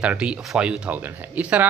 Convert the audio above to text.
35,000 है। इस तरह।